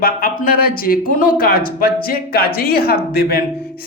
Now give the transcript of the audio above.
বা আপনারা যে কোনো কাজ বা যে কাজেই হাত দেবেন।